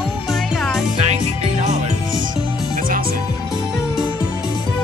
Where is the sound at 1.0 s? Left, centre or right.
Centre.